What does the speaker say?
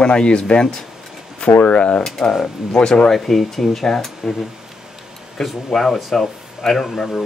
When I use Vent for voice over IP team chat. Because WoW itself, I don't remember.